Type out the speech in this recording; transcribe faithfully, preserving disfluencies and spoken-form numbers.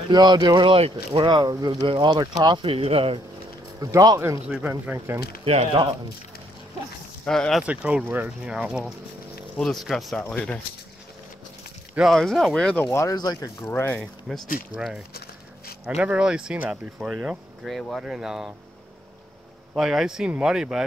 Yo, dude, we're like, we're uh, the, the, all the coffee, uh, the Daltons we've been drinking. Yeah, Yeah. Daltons. Uh, that's a code word, you know, we'll, we'll discuss that later. Yo, isn't that weird? The water's like a gray, misty gray. I never really seen that before, yo. Gray water, no. Like, I seen muddy, but I